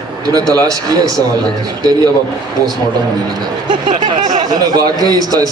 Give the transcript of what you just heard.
तूने तलाश किया इस सवाल का, तेरी अब पोस्टमार्टम होने लगा। तूने वाकई इस।